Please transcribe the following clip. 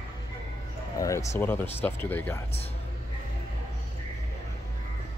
All right, so what other stuff do they got?